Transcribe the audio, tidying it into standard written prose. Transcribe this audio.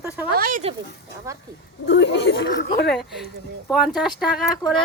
তো সবাই হয়ে যাবে আবার কি 2 পিস করে 50 টাকা করে।